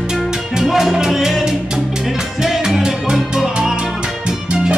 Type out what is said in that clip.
Demuéstrale, Eric, enséñale cuánto la ama.